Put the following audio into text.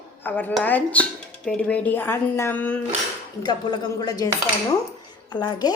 Our lunch వేడి వేడి అన్నం, ఇంకా పులగం కూడా చేశాను. అలాగే.